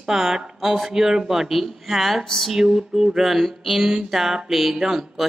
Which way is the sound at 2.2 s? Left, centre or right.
Centre.